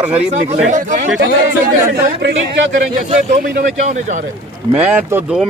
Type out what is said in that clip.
गरीब निकले। प्रेडिक्ट क्या करेंगे, अगले 2 महीनों में क्या होने जा रहे हैं? मैं तो 2।